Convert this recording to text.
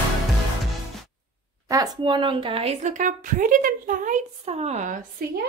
That's one on, guys. Look how pretty the lights are.